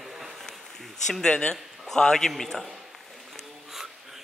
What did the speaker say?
침대는 과학입니다.